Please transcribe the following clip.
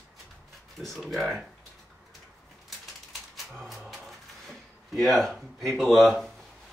This little guy. Yeah, people are.